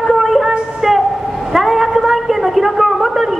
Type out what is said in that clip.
を違反して700万件の記録をもとに。